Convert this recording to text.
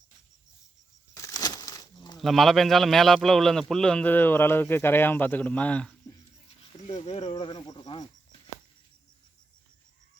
இல்லை, மழை பெஞ்சாலும் மேலாப்பில் உள்ள அந்த புல் வந்து ஓரளவுக்கு கரையாமல் பார்த்துக்கிடுமா? புல்லு வேறு எவ்வளோ தானே போட்டிருக்கோம்.